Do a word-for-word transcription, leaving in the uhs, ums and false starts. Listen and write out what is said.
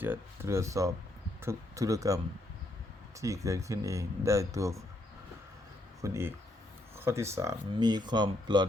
จะตรวจสอบทุกธุรกรรม ที่เกิดขึ้นเองได้ตัว คุณเอง ข้อที่ สาม มีความปลอด